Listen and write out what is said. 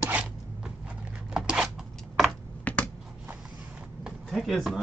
Tech is nice.